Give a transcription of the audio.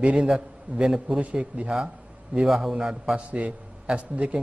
බිරිඳත් වෙන පුරුෂයෙක් දිහා විවාහ වුණාට පස්සේ ඇස් දෙකෙන්.